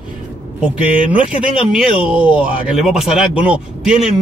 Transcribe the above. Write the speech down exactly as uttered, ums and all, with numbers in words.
Porque no es que tengan miedo a que le va a pasar algo, no. Tienen